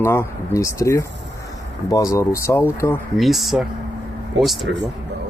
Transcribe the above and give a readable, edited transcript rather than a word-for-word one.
На Дністрі, база Русалка, місце, острів, да? Да.